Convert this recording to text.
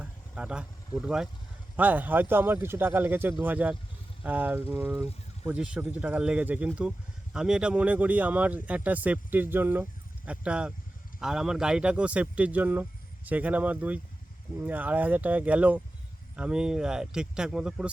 Tata, good bye. হ্যাঁ, হয়তো আমার কিছু টাকা লেগেছে, 2000 2500 কিছু টাকা লেগেছে, কিন্তু আমি এটা মনে করি আমার একটা সেফটির জন্য একটা, আর আমার গাড়িটাকেও সেফটির জন্য। সেখানে আমার 2-2.5 হাজার টাকা গেলেও আমি ঠিকঠাক মতো পুরো।